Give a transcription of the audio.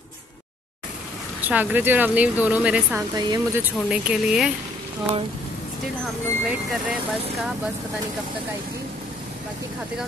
जागृति और अवनी दोनों मेरे साथ आई है मुझे छोड़ने के लिए, और स्टिल हम लोग वेट कर रहे हैं बस का। बस पता नहीं कब तक आएगी। बाकी खातेगांव।